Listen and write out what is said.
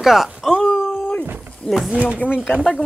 ¡Ay! Les digo que me encanta cómo